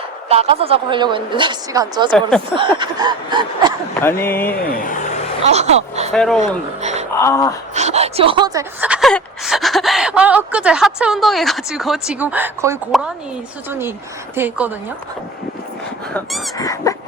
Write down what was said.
나가서 자고 하려고 했는데 날씨가 안 좋아져 버렸어. 아니, 새로운 지금 어제 엊그제 하체 운동해가지고 지금 거의 고라니 수준이 돼 있거든요.